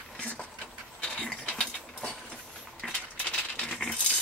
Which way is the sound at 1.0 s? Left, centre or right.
Centre.